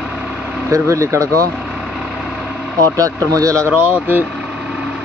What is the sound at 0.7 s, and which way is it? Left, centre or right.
Speech, right.